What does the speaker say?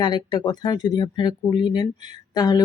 আরেকটা কথা, যদি আপনারা কুলি নেন তাহলে।